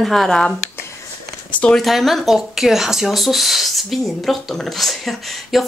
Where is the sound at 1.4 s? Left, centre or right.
Left.